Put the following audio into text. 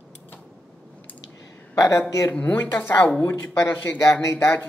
Para ter muita saúde para chegar na idade.